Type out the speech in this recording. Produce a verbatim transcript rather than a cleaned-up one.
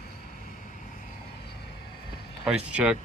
Price check.